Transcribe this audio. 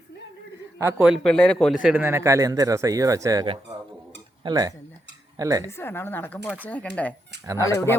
ആ പിള്ളേര് കൊലുസിടുന്നതിനേക്കാളും എന്ത് രസം ഈ ഒരു ഒച്ച കേൾക്കാൻ, അല്ലേ? അല്ലേ? അവള് നടക്കുമ്പോ ഒച്ച കേൾക്കണ്ടേ? ആ നടക്കുമ്പോ.